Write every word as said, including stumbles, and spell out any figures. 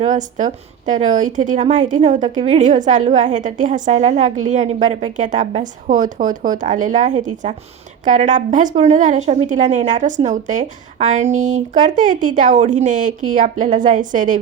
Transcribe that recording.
असतं. तर इथे तिला माहिती नव्हतं की व्हिडिओ चालू आहे, तर ती हसायला लागली आणि बऱ्यापैकी आता अभ्यास होत होत होत आलेला आहे तिचा, कारण अभ्यास पूर्ण झाल्याशिवाय मी तिला नेणारच नव्हते. आणि करते ती त्या ओढीने की आपल्याला जायचं आहे. देवी.